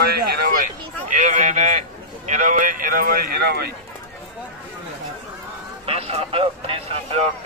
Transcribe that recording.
20 ఏవేనే 20 20 20 20 రూపాయ 20 రూపాయ.